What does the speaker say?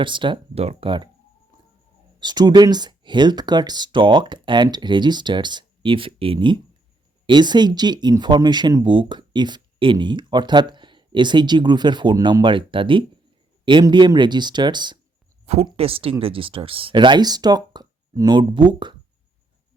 টা দরকার। Students health card stock and registers if any, SHG information book if any, অর্থাৎ SHG গ্রুপের phone number ইত্যাদি, MDM registers, food testing registers, rice stock notebook.